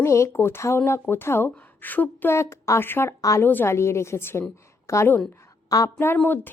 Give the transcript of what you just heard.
মনে কোথাও না কোথাও সুপ্ত এক আশার আলো জ্বালিয়ে রেখেছেন, কারণ আপনার মধ্যে।